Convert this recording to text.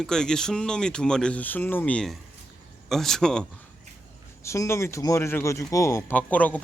그러니까 이게 순놈이 두 마리에서 순놈이, 저 순놈이 두 마리래 가지고 바꿔라고.